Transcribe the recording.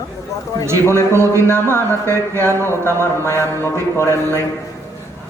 জীবনে কোনোদিন আমানতের খেয়ানত আমার মায়ার নবী করেন নাই।